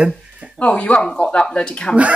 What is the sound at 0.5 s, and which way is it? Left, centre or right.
Speech, left.